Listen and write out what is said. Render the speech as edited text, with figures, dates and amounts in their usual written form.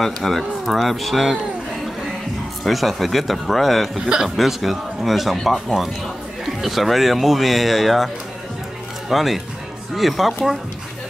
At a Crab Shack. They said, forget the bread, forget the biscuits. I'm gonna some popcorn. It's already a movie in here, y'all. Ronnie, you eating popcorn?